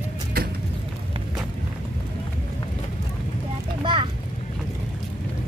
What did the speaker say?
Hati-hati, Bah.